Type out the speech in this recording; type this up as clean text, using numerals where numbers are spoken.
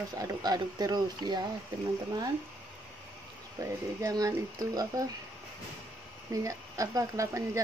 Harus aduk-aduk terus ya teman-teman, supaya dia jangan itu apa, minyak apa kelapanya.